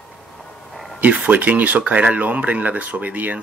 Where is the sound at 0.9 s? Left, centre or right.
Right.